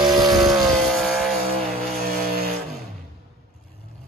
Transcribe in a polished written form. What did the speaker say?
(no speech)